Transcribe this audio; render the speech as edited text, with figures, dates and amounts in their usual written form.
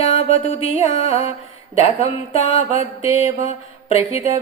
യാവതുദിയാ ദഹം താവദ്ദേവ പ്രഹിത.